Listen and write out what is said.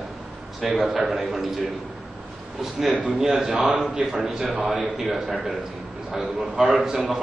उसने एक वेबसाइट बनाई फर्नीचर की। उसने दुनिया जहान के फर्नीचर हमारी अपनी वेबसाइट पर रख दी। मिसाल के तौर पर हर किस्म का।